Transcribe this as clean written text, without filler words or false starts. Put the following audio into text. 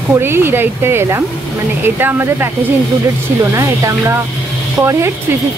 করেই এই রাইডটায় এলাম। মানে এটা আমাদের প্যাকেজে ইনক্লুডেড ছিল না, এটা আমরা পার হেড 350।